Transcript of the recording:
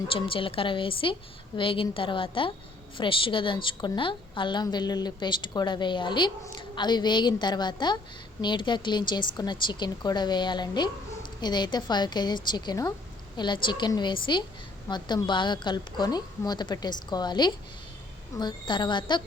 కొంచెం జీలకర్ర వేసి వేగిన తర్వాత ఫ్రెష్గా దంచుకున్న అల్లం వెల్లుల్లి పేస్ట్ కూడా వేయాలి. అవి వేగిన తర్వాత నీట్గా క్లీన్ చేసుకున్న చికెన్ కూడా వేయాలండి. ఇదైతే 5 kgs chicken. ఇలా చికెన్ వేసి మొత్తం బాగా కలుపుకొని మూత పెట్టేసుకోవాలి. తర్వాత.